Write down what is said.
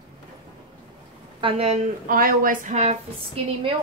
And then I always have skinny milk.